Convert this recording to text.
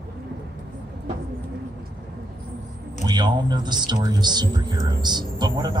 We all know the story of superheroes, but what about